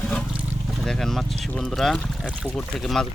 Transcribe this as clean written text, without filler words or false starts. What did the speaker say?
দেখেন মাছ চাষি বন্ধুরা, এক পুকুর থেকে মাছ।